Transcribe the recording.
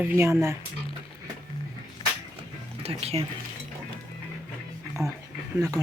Drewniane. Takie. O, na